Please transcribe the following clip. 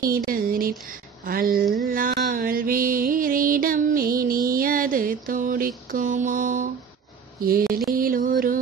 அல்லால் வேறிடம் இனியது துடிக்குமோ? எழிலொரு.